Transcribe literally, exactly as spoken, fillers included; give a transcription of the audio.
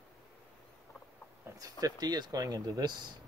That's fifty is going into this.